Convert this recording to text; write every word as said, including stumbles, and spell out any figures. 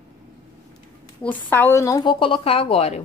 O sal eu não vou colocar agora. Eu